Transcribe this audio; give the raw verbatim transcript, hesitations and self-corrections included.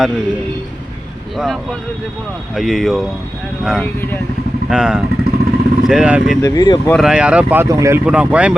இருக்குது. என்ன பண்ணுறது இப்போ? ஐயோ. ஆ. வேற வழி கிடையாது. ஆ, சரி, நான் இந்த வீடியோ போடுறேன். யாராவது பார்த்து உங்களை ஹெல்ப் பண்ணுவாங்க. கோயம்பேடு.